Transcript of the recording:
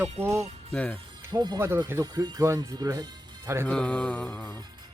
고 네. 소모품 가다가 계속 교환 주기를 잘 했거든요. 아.